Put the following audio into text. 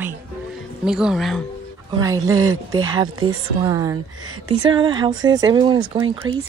Wait, let me go around. All right, look, they have this one. These are all the houses. Everyone is going crazy.